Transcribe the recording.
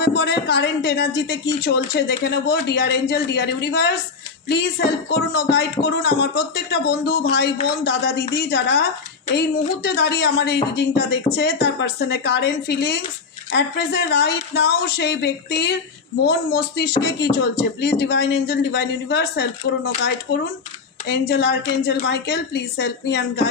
নভেম্বরের কারেন্ট এনার্জিতে কি চলছে দেখে নেবো। Dear angel, dear universe, please help করুন ও গাইড করুন আমার প্রত্যেকটা বন্ধু, ভাই, বোন, দাদা, দিদি যারা এই মুহূর্তে দাঁড়িয়ে আমার এই রিডিংটা দেখছে, তার পার্সনের current feelings at present, right now, সেই ব্যক্তির মন মস্তিষ্কে কি চলছে। Please divine angel, divine universe, help করুন ও গাইড করুন। Angel, archangel Michael, please help me and guide.